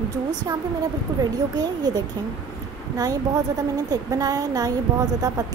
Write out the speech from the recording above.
Juice यहाँ पे मेरा बिल्कुल रेडी हो गया है। ये देखें, ना ये बहुत ज़्यादा मैंने थिक बनाया है, ना ये बहुत ज़्यादा पतला।